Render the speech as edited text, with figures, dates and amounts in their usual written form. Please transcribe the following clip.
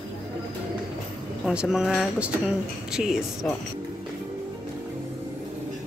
O, sa mga gustong cheese. Oh.